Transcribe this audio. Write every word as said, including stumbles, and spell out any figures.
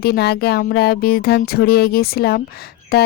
দিন আগে আমরা বীজ ধান ছড়িয়ে গিয়েছিলাম। তাই।